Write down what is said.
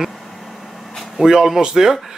We almost there.